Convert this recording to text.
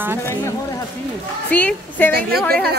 Se ven mejores así. Sí, se ven mejores así.